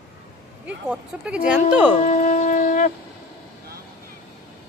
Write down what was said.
এই কচ্ছপটা কি জ্যান্ত?